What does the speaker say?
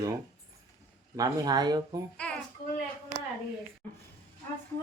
Mummy hi చెప్పు. School లేకుండా ready చేస్తాం.